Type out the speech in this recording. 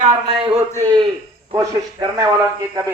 नहीं होती, कोशिश करने वालों की कभी।